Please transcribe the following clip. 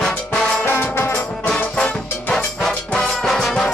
(no speech)